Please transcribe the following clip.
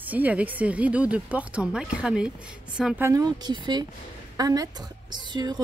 Ici, avec ses rideaux de porte en macramé, c'est un panneau qui fait 1 mètre sur